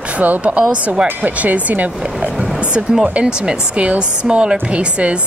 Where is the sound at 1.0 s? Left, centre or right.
Right.